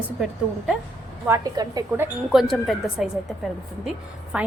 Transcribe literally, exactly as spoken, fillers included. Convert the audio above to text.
పెడుతూ ఉంటే వాటికంటే కూడా ఇంకొంచెం పెద్ద సైజ్ అయితే పెరుగుతుంది. ఫైన్.